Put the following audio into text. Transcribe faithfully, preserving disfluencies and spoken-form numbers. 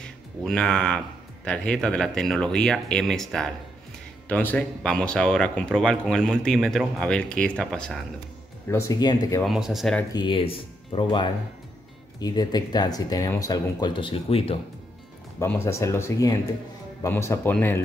Una tarjeta de la tecnología M-Star. Entonces vamos ahora a comprobar con el multímetro a ver qué está pasando. Lo siguiente que vamos a hacer aquí es probar y detectar si tenemos algún cortocircuito. Vamos a hacer lo siguiente, vamos a poner